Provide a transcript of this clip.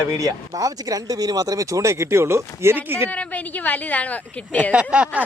Video. ബാബച്ചിക്ക് 2 മീൻ മാത്രമേ ചൂണ്ടയെ കിട്ടിയുള്ളൂ. എനിക്ക് പറയുമ്പോ എനിക്ക് വലുതാണ് കിട്ടിയത്.